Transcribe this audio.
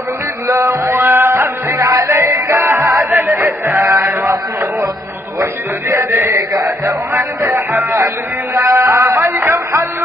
الله. أمسك عليك هذا الإحسان واصمد واشدد يديك دوما بحبل الله. هاي كم حل.